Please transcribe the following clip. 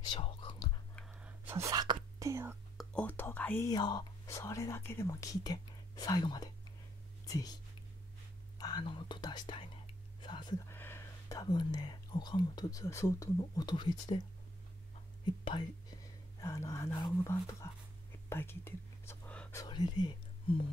将軍がそのサクっていう音がいいよ。それだけでも聞いて最後までぜひあの音出したいね。さすが。多分ね、岡本は相当の音フェチでいっぱいアナログ版とかいっぱい聞いてる。それでもう。